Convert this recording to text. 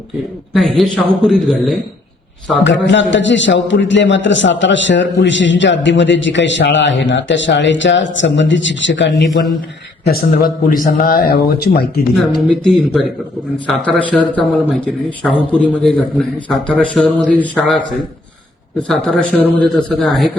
Okay. नाही, हे शाहूपुरीत घडलंय. सातारा घटना आत्ताची शाहूपुरीतली आहे, मात्र सातारा शहर पोलीस स्टेशनच्या हद्दीमध्ये जी काही शाळा आहे ना, त्या शाळेच्या संबंधित शिक्षकांनी पण या संदर्भात पोलिसांना याबाबतची माहिती दिली. नाही, मग मी ती इन्क्वायरी करतो, पण सातारा शहरचं आम्हाला माहिती नाही. शाहूपुरीमध्ये घटना आहे. सातारा शहरमध्ये शाळा असेल तर सातारा शहरमध्ये तसं काय आहे का?